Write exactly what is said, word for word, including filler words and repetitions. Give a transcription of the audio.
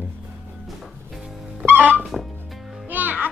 Yeah.